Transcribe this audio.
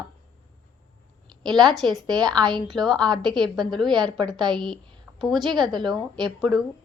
ఇలా చేస్తే ఆ ఇంట్లో ఆర్థిక ఇబ్బందులు ఏర్పడతాయి. పూజ గదిలో ఎప్పుడు.